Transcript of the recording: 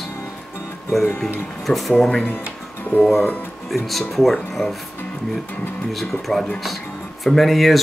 Whether it be performing or in support of musical projects. For many years,